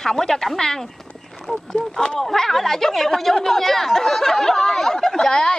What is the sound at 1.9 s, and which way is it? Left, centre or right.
Speech, centre.